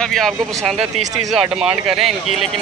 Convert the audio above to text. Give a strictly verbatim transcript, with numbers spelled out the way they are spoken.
भी आपको पसंद है, तीस तीस हज़ार डिमांड करें इनकी, लेकिन।